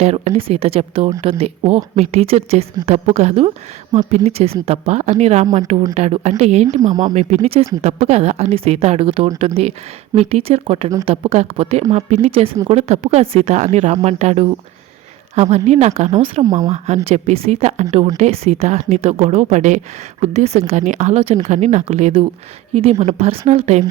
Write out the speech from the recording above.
అని సీత చెప్తూ ఉంటుంది. ఓ, మీ టీచర్ చేసిన తప్పు కాదు, మా పిన్ని చేసిన తప్ప అని రామ్ అంటూ ఉంటాడు. అంటే ఏంటి మామ, మీ పిన్ని చేసిన తప్పు కాదా అని సీత అడుగుతూ ఉంటుంది. మీ టీచర్ కొట్టడం తప్పు కాకపోతే మా పిన్ని చేసింది కూడా తప్పు కాదు సీత అని రామ్ అంటాడు. అవన్నీ నాకు అనవసరం మామ అని చెప్పి సీత అంటూ ఉంటే, సీత నీతో గొడవ పడే ఉద్దేశం కానీ ఆలోచన కానీ నాకు లేదు, ఇది మన పర్సనల్ టైం.